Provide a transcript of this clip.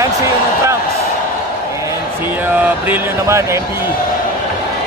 MC yung Trunks. And si Brillo naman, MP.